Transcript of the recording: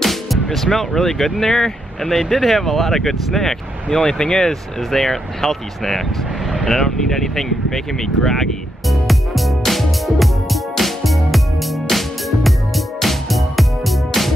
It smelled really good in there, and they did have a lot of good snacks. The only thing is they aren't healthy snacks, and I don't need anything making me groggy.